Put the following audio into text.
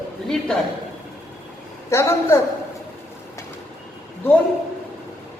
Litre. त्यानंतर दोन.